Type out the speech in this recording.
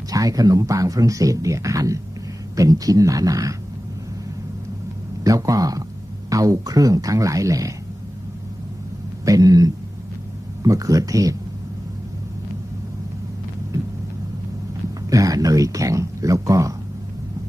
ใช้ขนมปังฝรั่งเศสเนี่ยหั่นเป็นชิ้นหนาๆแล้วก็เอาเครื่องทั้งหลายแหล่ เป็น มะเขือเทศ เนยแข็งแล้วก็